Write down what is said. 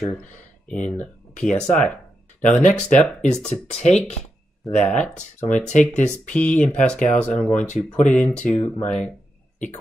In PSI. Now the next step is to take that. So I'm going to take this P in pascals and I'm going to put it into my equation.